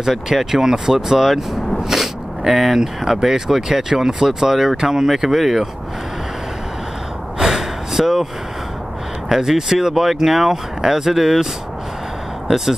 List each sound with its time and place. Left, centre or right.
0.0 s speech: centre
2.0 s speech: centre
7.3 s gasp: centre
9.3 s speech: centre
12.4 s speech: centre